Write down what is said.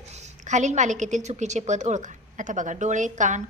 खालील मालिकेतील चुकीचे पद ओळखा. आता बघा, डोळे, कान.